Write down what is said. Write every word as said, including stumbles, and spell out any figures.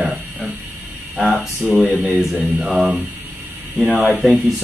Absolutely amazing. Um, you know, I thank you so.